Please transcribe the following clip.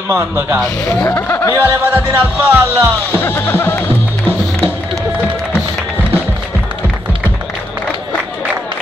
Mondo, cazzo! Viva le patatine al pollo!